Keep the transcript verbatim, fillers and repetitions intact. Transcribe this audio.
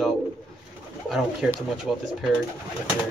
Out. I don't care too much about this pair if they're